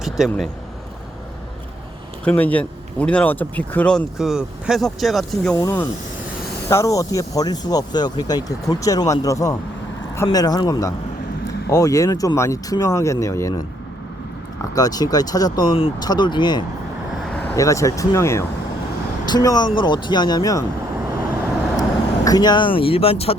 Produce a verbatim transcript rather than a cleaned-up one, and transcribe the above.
때문에. 그러면 이제 우리나라 어차피 그런 그 폐석재 같은 경우는 따로 어떻게 버릴 수가 없어요. 그러니까 이렇게 골재로 만들어서 판매를 하는 겁니다. 어, 얘는 좀 많이 투명하겠네요. 얘는 아까 지금까지 찾았던 차돌 중에 얘가 제일 투명해요. 투명한 건 어떻게 하냐면 그냥 일반 차돌.